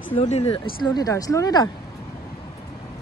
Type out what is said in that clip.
Slowly, slowly, Dar. Slowly, Dar.